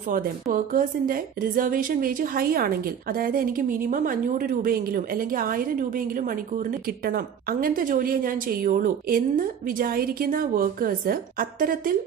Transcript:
For them. വർക്കേഴ്സിന്റെ reservation wage high ആണെങ്കിൽ, അതായത് എനിക്ക് മിനിമം 500 രൂപയെങ്കിലും അല്ലെങ്കിൽ 1000 രൂപയെങ്കിലും മണിക്കൂറിന് കിട്ടണം, അങ്ങനത്തെ ജോലിയെ ഞാൻ ചെയ്യുള്ളൂ എന്ന് വിചാരിക്കുന്ന വർക്കേഴ്സ് അത്തരത്തിൽ.